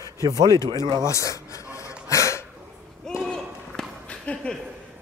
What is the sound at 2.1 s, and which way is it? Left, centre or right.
Dog, left.